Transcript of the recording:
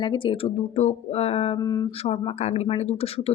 লাগে, যেহেতু দুটো শর্মা কাগড়ি মানে দুটো সুতো।